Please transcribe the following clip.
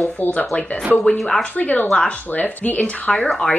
Will fold up like this. But when you actually get a lash lift, the entire